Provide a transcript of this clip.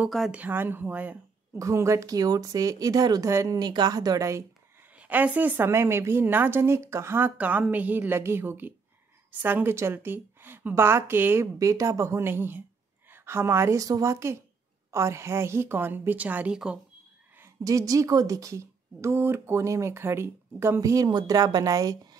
का ध्यान हुआ। घूंघट की ओर से इधर उधर निगाह दौड़ाई। ऐसे समय में भी ना जाने कहाँ काम में ही लगी होगी। संग चलती बा के बेटा बहू नहीं है, हमारे सोवा के, और है ही कौन बिचारी को। जिज्जी को दिखी दूर कोने में खड़ी, गंभीर मुद्रा बनाए।